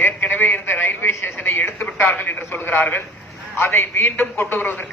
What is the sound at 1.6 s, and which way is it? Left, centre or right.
A man's voice, left.